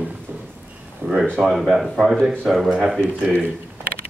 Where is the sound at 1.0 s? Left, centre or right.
Right.